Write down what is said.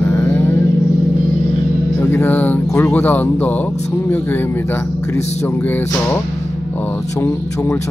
네. 여기는 골고다 언덕 성묘교회입니다. 그리스 정교에서 종을.